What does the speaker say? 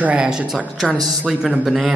Trash. It's like trying to sleep in a banana.